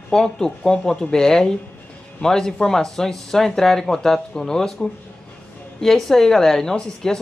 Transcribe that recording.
.com.br. Maiores informações, só entrar em contato conosco. E é isso aí, galera. Não se esqueçam